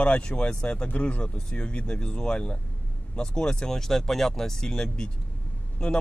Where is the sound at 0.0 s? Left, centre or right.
Left.